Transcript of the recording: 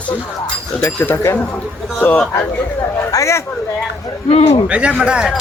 তো দেখতে থাকেন। তো।